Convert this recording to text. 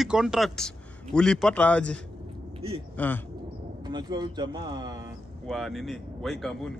Contract ulipata aje? Hii unajua huyu jamaa wa nini wa hii kampuni.